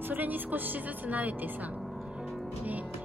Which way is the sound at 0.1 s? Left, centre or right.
Right.